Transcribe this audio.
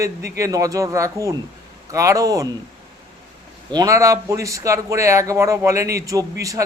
দিকে নজর রাখুন, কারণ ওনারা পরিষ্কার করে একবারও বলেনি 24,000।